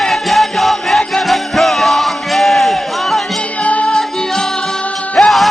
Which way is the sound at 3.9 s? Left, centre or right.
Centre.